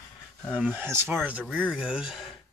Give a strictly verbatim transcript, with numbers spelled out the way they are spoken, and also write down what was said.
Um, as far as the rear goes,